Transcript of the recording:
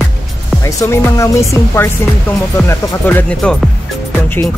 Okay, so may mga missing parts din itong motor na to, katulad nito. Itong chain.